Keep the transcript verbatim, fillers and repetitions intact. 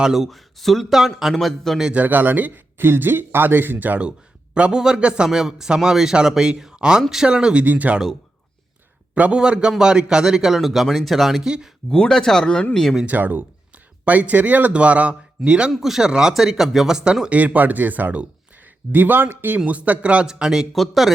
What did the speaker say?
సుల్తాన్ అనుమతితోనే జరగాలని ఖిల్జీ ఆదేశించాడు. ప్రభువర్గ సమయ సమావేశాలపై ఆంక్షలను విధించాడు. ప్రభువర్గం వారి కదలికలను గమనించడానికి గూఢచారులను నియమించాడు. పై చర్యల ద్వారా నిరంకుశ రాచరిక వ్యవస్థను ఏర్పాటు చేశాడు. దివాన్ ఈ ముస్తక్రాజ్ అనే కొత్త.